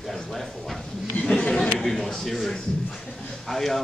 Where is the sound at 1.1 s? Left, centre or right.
Left.